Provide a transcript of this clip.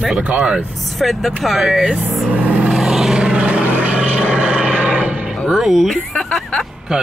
For the cars. For the cars. Rude.